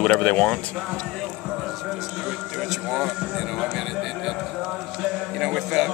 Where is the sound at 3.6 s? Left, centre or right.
Centre.